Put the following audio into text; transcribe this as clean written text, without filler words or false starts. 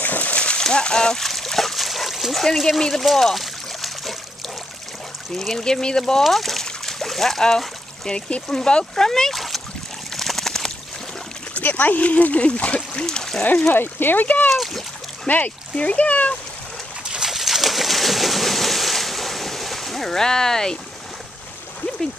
Uh-oh. Who's going to give me the ball? Are you going to give me the ball? Uh-oh. Going to keep them both from me? Get my hand in. All right, here we go. Meg, here we go. All right. You're a big